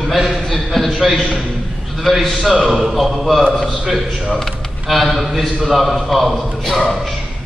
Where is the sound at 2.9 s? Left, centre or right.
Centre.